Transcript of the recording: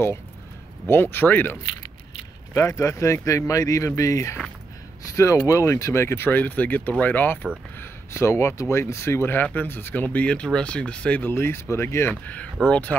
Won't trade him. In fact, I think they might even be still willing to make a trade if they get the right offer. So we'll have to wait and see what happens. It's going to be interesting to say the least. But again, Earl